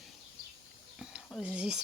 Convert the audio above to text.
Зі.